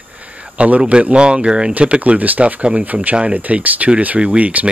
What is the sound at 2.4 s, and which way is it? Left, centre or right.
Speech, right.